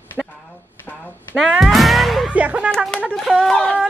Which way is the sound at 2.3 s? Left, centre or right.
Right.